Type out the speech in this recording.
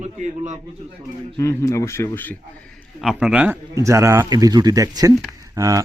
এগুলা প্রচুর চলবে। হুম হুম অবশ্যই অবশ্যই। আপনারা যারা এই ভিডিওটি দেখছেন,